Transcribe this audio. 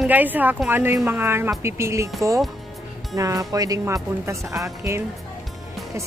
Guys ha, kung ano yung mga mapipili ko na pwedeng mapunta sa akin. Kasi